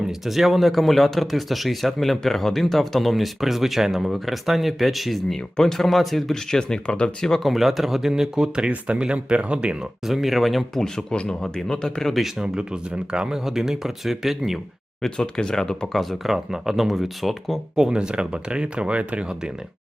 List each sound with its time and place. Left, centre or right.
0.1 s speech: centre
5.5 s speech: centre
5.8 s speech: centre; by 7.3 s left
7.4 s speech: centre
9.0 s speech: right
10.1 s speech: centre
10.8 s speech: centre
12.4 s speech: right
13.4 s speech: centre
15.0 s speech: centre
15.9 s speech: centre
16.2 s speech: centre
17.7 s speech: right